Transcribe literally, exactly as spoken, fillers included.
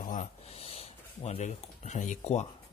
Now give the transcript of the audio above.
话，往这个上一挂。